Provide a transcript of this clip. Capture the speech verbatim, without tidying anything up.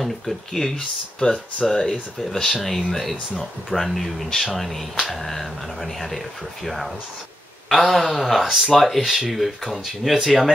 Of good use, but uh, it's a bit of a shame that it's not brand new and shiny, um, and I've only had it for a few hours. Ah, slight issue with continuity. I